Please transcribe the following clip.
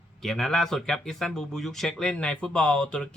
เกมนัดล่าสุดครับอิสตันบูลบูยุกเช็คเล่นในฟุตบอลตุร